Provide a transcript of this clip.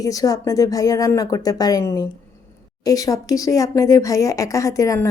কিছু আপনাদের ভাইয়া রান্না করতে পারেননি। এই সব কিছুই আপনাদের ভাইয়া একা হাতে রান্না।